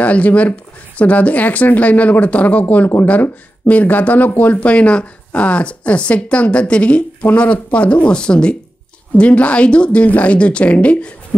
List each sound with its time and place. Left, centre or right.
0.0 s speech: left
4.6 s speech: left